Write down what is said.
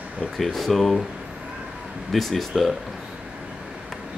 Okay, so this is the